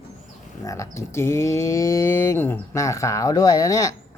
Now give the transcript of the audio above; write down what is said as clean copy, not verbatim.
น่ารักจริงๆ หน้าขาวด้วยนะเนี่ย